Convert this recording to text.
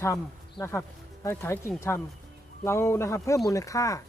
ชำนะครับการขายกิ่งชำ เรานะครับเพิ่มมูลค่า